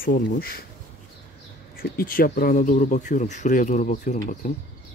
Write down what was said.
Solmuş. Şu iç yaprağına doğru bakıyorum. Şuraya doğru bakıyorum bakın.